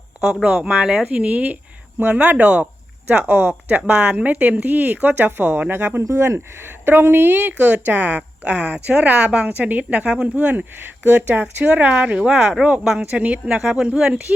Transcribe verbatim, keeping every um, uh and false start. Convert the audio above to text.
ออกดอกมาแล้วทีนี้เหมือนว่าดอกจะออกจะบานไม่เต็มที่ก็จะฝ่อนะคะเพื่อนๆ ตรงนี้เกิดจากเชื้อราบางชนิดนะคะเพื่อนๆ เกิดจากเชื้อราหรือว่าโรคบางชนิดนะคะเพื่อนๆที่